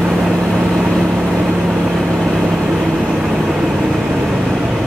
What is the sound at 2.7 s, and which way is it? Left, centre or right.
Vehicle, centre.